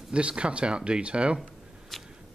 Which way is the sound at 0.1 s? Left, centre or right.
Right.